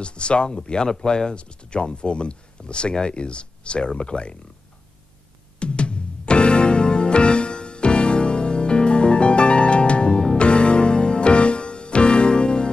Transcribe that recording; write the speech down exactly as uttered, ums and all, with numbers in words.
Is the song, the piano player is Mister John Foreman, and the singer is Sarah MacLean.